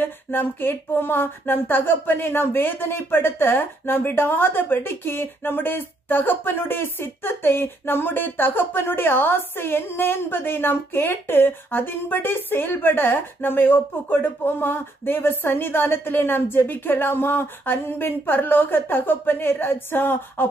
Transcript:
நாம் கேட்போமா? நம் தகப்பனை நாம் வேதனைப்படுத்த நாம் விடாதபடிக்கு நம்முடைய தகப்பனுடைய சித்தத்தை, நம்முடைய தகப்பனுடைய ஆசை என்ன என்பதை நாம் கேட்டு அதின்படி செயல்பட நம்மை ஒப்பு கொடுப்போமா? தேவ சன்னிதானத்திலே நாம் ஜெபிக்கலாமா? அன்பின் பரலோக தகப்பனே ராஜா,